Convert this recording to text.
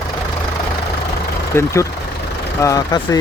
เป็นชุด คัสซี